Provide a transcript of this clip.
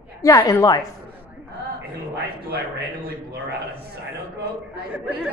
Yeah, in life. In life, do I randomly blur out a Sino quote?